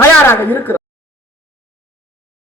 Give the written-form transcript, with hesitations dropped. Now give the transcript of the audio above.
தயாராக இருக்கிறது.